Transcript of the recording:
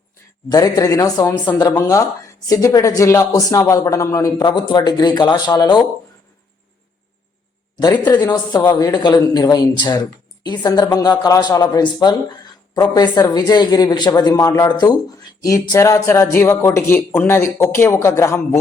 ధరిత్రి దినోత్సవం సందర్భంగా సిద్దిపేట జిల్లా హుస్నాబాద్ పట్టణంలోని ప్రభుత్వ డిగ్రీ కళాశాలలో ధరిత్రి దినోత్సవ వేడుకలు నిర్వహించారు. ఈ సందర్భంగా కళాశాల ప్రిన్సిపల్ ప్రొఫెసర్ విజయగిరి భిక్షపతి మాట్లాడుతూ, ఈ చరాచర జీవకోటికి ఉన్నది ఒకే ఒక గ్రహం.